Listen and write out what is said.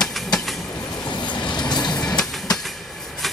(no speech)